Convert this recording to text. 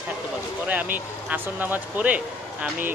থাকতে পারবে। পরে আমি আসর নামাজ পড়ে আমি